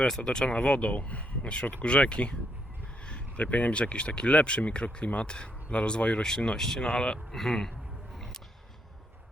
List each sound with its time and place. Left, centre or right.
0.2 s speech: left
7.3 s speech: centre